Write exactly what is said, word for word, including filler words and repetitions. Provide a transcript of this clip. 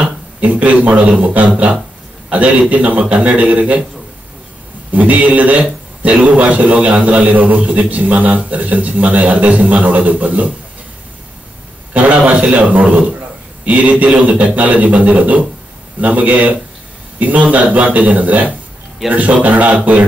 Increase ಮಾಡೋದ್ರ ಮುಖಾಂತರ, ಅದೇ ರೀತಿ ನಮ್ಮ ಕನ್ನಡಿಗರಿಗೆ ವಿಧಿ ಇಲ್ಲದೆ ತೆಲುಗು ಭಾಷೆಯಲ್ಲಿ ಹೋಗಿ ಆಂಧ್ರಲ್ಲಿರೋರು ಸುದೀಪ್ ಸಿನಿಮಾನ, ದರ್ಶನ್ ಸಿನಿಮಾನ, ಯಾರದೇ ಸಿನಿಮಾ ನೋಡೋದ್ರ ಬದಲು ಕನ್ನಡ ಭಾಷೆಯಲ್ಲಿ ಅವ್ರು ನೋಡ್ಬೋದು. ಈ ರೀತಿಯಲ್ಲಿ ಒಂದು ಟೆಕ್ನಾಲಜಿ ಬಂದಿರೋದು ನಮಗೆ ಇನ್ನೊಂದು ಅಡ್ವಾಂಟೇಜ್ ಏನಂದ್ರೆ, ಎರಡು ಶೋ ಕನ್ನಡ ಹಾಕು, ಎರಡು.